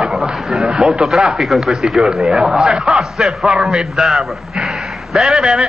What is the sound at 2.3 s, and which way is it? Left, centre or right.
A man's voice, right.